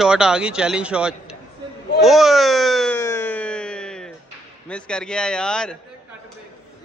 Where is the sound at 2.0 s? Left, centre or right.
Centre.